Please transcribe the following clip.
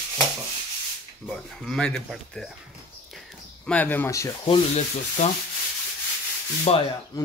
Opa. Bun, mai departe. Mai avem așa holulețul ăsta, baia.